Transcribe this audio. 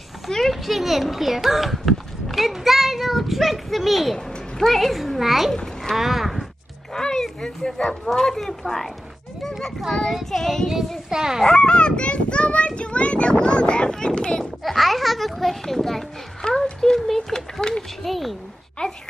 Searching in here. The dino tricked me. But it's light up. Guys, this is a body part. This is a color changing sand. Ah, there's so much weight to hold everything. I have a question, guys. How do you make it color change? I think